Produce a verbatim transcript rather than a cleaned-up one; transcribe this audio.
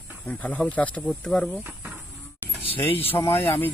আমি ভালোভাবে চাষটা করতে পারবো। সেই সময় আমি।